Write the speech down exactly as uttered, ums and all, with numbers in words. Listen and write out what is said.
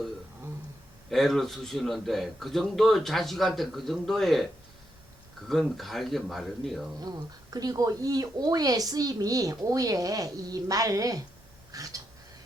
애를 쓰시는데 그 정도 자식한테 그 정도의 그건 가게 마련이요. 어, 그리고 이 오의 쓰임이 오의 이 말 아주.